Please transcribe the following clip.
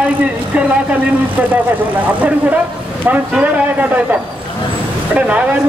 ఇక్కడ దాకా నీళ్ళు తీసుకొచ్చే అవకాశం ఉంది. అప్పటికి కూడా మనం చివరి ఆయకట్టు అవుతాం. అంటే నాగార్జున.